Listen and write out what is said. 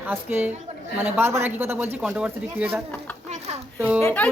আজকে মানে বারবার একই কথা বলছি, কন্ট্রোভার্সি ক্রিয়েটার। তো।